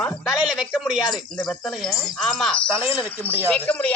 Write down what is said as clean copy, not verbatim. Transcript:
தலையில வைக்க முடியாது. இந்த வெத்தலைய ஆமா, தலையில வைக்க முடியாது. வைக்க முடியாது.